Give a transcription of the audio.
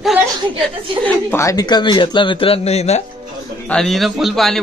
पाणी कमी घेतला मित्रांनो हिनं आणि हिनं फुल पाणी.